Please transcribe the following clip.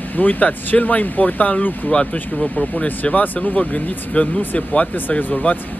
Nu uitați, cel mai important lucru atunci când vă propuneți ceva, să nu vă gândiți că nu se poate să rezolvați.